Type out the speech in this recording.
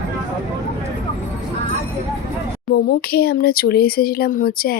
মোমো খেয়ে আমরা চলে এসেছিলাম হচ্ছে।